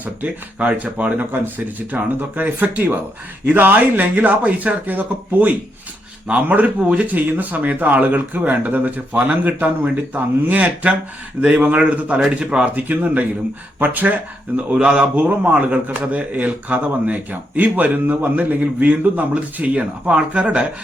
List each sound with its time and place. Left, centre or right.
0.0 s speech: right
6.8 s a man's voice: right
7.2 s a man's voice: right
12.3 s a man's voice: centre
12.7 s speech: right
14.5 s a man's voice: right